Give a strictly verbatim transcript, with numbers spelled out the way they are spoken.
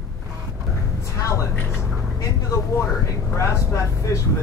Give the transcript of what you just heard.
Talons into the water and grasp that fish with